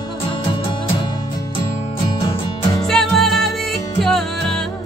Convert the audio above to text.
Siamo la 비켜라.